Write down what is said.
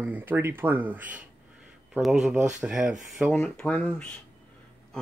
3D printers. For those of us that have filament printers.